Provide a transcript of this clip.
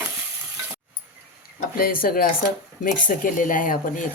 आपलं हे सगळं असं मिक्स केलेलं आहे आपण एक.